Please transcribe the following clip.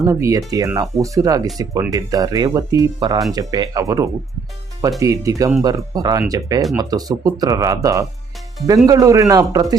ಮಾನವೀಯತೆಯನ್ನು ಉಸಿರಾಗಿಸಿಕೊಂಡಿದ್ದ ರೇವತಿ ಪರಾಂಜಪೆ ಅವರು ಪತಿ ದಿಗಂಬರ್ ಪರಾಂಜಪೆ ಮತ್ತು ಸುಪುತ್ರರಾದ ಬೆಂಗಳೂರಿನ.